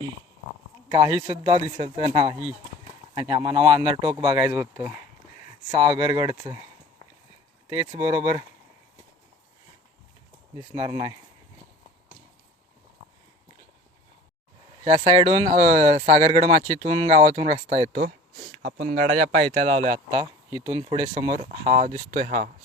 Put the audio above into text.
काही सुद्धा दिसत नाही. आणि आम्हाला वानर टोक बघायचं होतं सागरगडचं, तेच बरोबर दिसणार नाही. या साईडून सागरगड माचीतून गावातून रस्ता येतो. आपण गडाच्या पायथ्याला आलोय आत्ता. इथून पुढे समोर हा दिसतोय हा.